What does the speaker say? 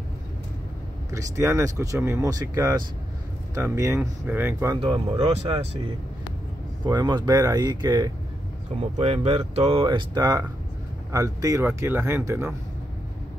Cristiana, escucho mis músicas también de vez en cuando amorosas, y podemos ver ahí que, como pueden ver, todo está al tiro aquí la gente, ¿no?